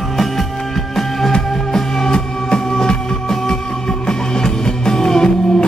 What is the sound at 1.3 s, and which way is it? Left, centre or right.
Music, left.